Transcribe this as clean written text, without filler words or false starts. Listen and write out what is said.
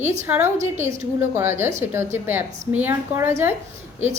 এছাড়াও যে টেস্টগুলো করা যায় সেটা হচ্ছে প্যাপ স্মেয়ার করা যায়।